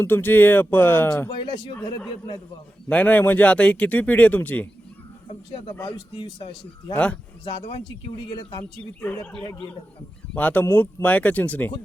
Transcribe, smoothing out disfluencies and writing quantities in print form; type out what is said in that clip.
तुमची आमची बैलाशिवाय घर देत नाहीत बाबा. नाही नाही, म्हणजे आता ही कितवी पिढी आहे तुमची? आमची आता 22-23 असेल. ह्या जाधवांची केवढी गेल्यात, आमची बी तेवढ्या पिढ्या गेल्यात. मग आता मूळ मायका चिंचणी. खुद.